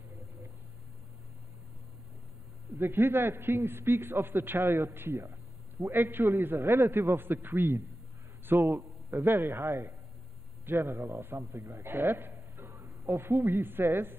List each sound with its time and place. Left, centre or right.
2.8 s a man's voice: right
12.5 s a woman's voice: right